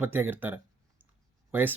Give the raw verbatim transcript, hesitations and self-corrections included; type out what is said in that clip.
ರಾಷ್ಟ್ರಪತಿಯಾಗಿರ್ತಾರೆ. YS.